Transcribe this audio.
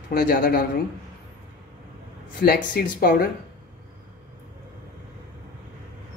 थोड़ा ज़्यादा डाल रहा हूँ। Flax seeds powder.